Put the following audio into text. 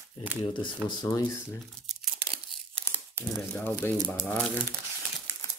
Entre outras funções, né? Bem legal, bem embalada.